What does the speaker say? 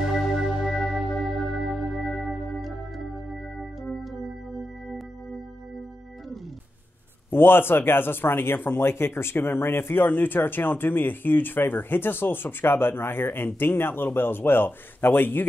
What's up, guys? It's Brian again from Lake Hickory Scuba Marine. If you are new to our channel, do me a huge favor. Hit this little subscribe button right here and ding that little bell as well. That way you